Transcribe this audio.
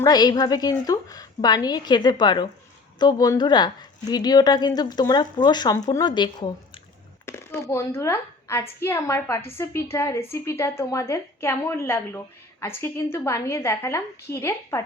তোমরা এইভাবে কিন্তু বানিয়ে খেতে পারো। তো বন্ধুরা, ভিডিওটা কিন্তু তোমরা পুরো সম্পূর্ণ দেখো। তো বন্ধুরা, আজকে আমার পাটিসাপটা পিঠা রেসিপিটা তোমাদের কেমন লাগলো? আজকে কিন্তু বানিয়ে দেখালাম ক্ষীরের।